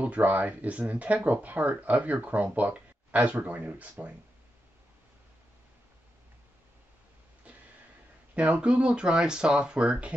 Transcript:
Drive is an integral part of your Chromebook, as we're going to explain. Now, Google Drive software